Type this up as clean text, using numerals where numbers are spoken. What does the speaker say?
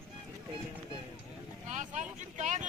इस थैले में।